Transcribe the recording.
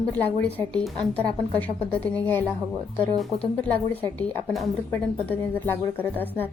कोथिंबीर लागवडीसाठी अंतर आपण कशा पद्धतीने घ्यायला हवं? तर कोथिंबीर लागवडीसाठी आपण अमृत पॅटर्न पद्धतीने जर लागवड करत असणार.